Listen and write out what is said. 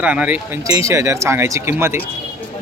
राहणार आहे. 85,000 सांगायची किंमत आहे.